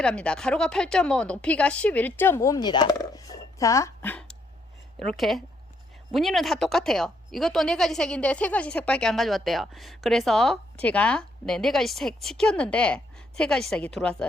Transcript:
합니다. 가로가 8.5, 높이가 11.5입니다. 자, 이렇게 무늬는 다 똑같아요. 이것도 네 가지 색인데 세 가지 색밖에 안 가져왔대요. 그래서 제가 네 가지 색 시켰는데 세 가지 색이 들어왔어요.